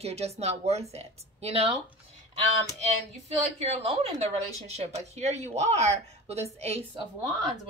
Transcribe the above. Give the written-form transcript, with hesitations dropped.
You're just not worth it, you know? And you feel like you're alone in the relationship, but here you are with this Ace of Wands.